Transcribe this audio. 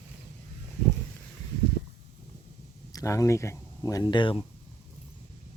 หลังนี้ก็เหมือนเดิม